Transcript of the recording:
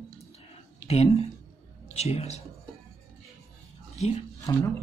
10 chairs, ये हम लोग।